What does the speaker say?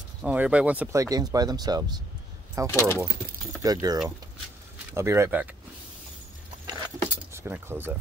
Oh, everybody wants to play games by themselves. How horrible. Good girl. I'll be right back. Just going to close that.